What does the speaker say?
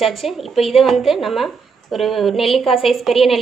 இப்போ இதை வந்து நம்ம ஒரு நெல்லிக்காய் சைஸ், பெரிய.